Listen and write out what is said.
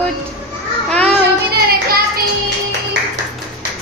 Out.